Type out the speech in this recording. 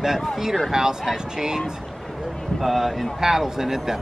That feeder house has chains and paddles in it that